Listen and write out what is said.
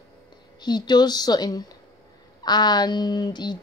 He does something and he